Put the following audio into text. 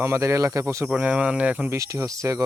আমাদের এলাকায় প্রচুর পরিমাণে এখন বৃষ্টি হচ্ছে।